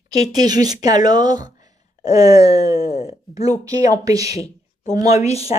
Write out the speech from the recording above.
Qui était jusqu'alors bloqué, empêché. Pour moi, oui, ça.